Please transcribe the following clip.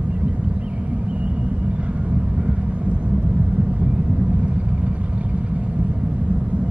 (no speech)